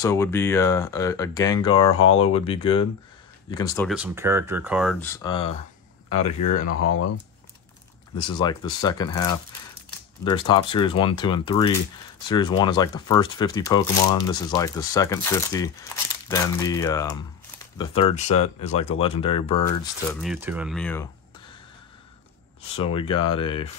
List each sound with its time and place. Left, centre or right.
0.0 s speech: centre
3.9 s speech: centre
6.7 s speech: left
8.2 s speech: centre
20.1 s speech: centre
22.9 s speech: centre